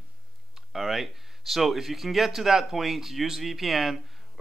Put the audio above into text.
All right. So if you can get to that point, use VPN.